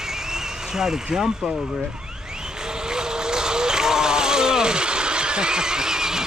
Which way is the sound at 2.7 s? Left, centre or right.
Centre.